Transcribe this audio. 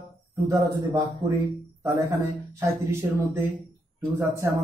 2 দ্বারা যদি ভাগ করি তাহলে এখানে 37-এর মধ্যে 2 যাচ্ছে।